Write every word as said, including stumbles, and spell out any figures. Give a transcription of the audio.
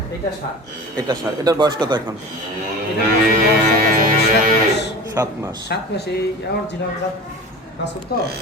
এটা সার। এটা সার। এটার বয়স কত এখন? এটার বয়স চলতেছে সাত মাস। সাত মাস। সাত মাস। এই অরিজিনাল জাত বাছুর তো।